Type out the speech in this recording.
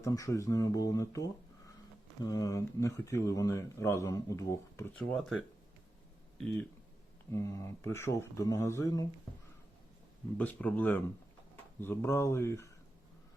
Там щось з ними було не то. Не хотіли вони разом удвох працювати. І прийшов до магазину, без проблем забрали їх.